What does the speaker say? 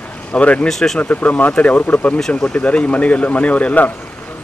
ಅವರ ಅಡ್ಮಿನಿಸ್ಟ್ರೇಷನ್ ಹತ್ರ ಕೂಡ ಮಾತಾಡಿ ಅವರು ಕೂಡ ಪರ್ಮಿಷನ್ ಕೊಟ್ಟಿದ್ದಾರೆ. ಈ ಮನೆಯವರೆಲ್ಲ.